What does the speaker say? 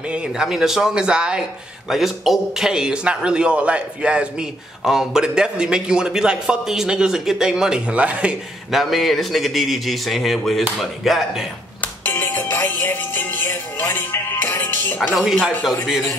I mean, the song is alright. Like, it's okay. It's not really all that, if you ask me. But it definitely make you want to be like, fuck these niggas and get their money. Like, know what I mean? This nigga DDG sitting here with his money. Goddamn. I know he hyped though to be in this